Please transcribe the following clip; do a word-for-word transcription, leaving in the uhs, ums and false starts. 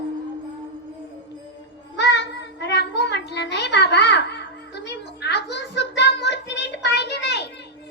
मग रामभाऊ म्हटला, नाही बाबा, तुम्ही अजून सुद्धा मूर्ती नीट पाहिली नाही.